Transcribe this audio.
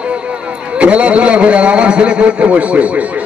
খেলাধুলা করে, আর আমার ছেলে পড়তে বসছে।